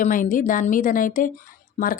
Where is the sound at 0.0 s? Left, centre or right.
Left.